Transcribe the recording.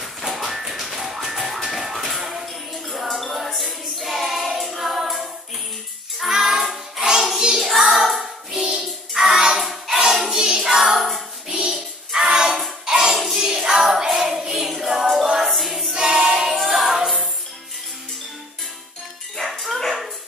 Bingo was his name. B-I-N-G-O, B-I-N-G-O, B-I-N-G-O, and Bingo was his name.